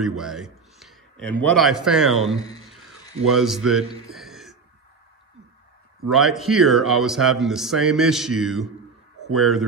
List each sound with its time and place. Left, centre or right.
0.0 s a man's voice: centre
4.1 s a sound: centre
6.0 s a man's voice: centre